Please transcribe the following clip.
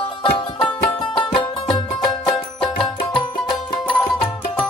(no speech)